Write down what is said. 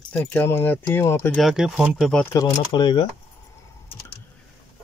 क्या मंगाती हैं वहाँ पे जाके फ़ोन पे बात करवाना पड़ेगा।